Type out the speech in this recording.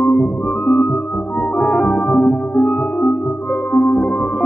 (no speech)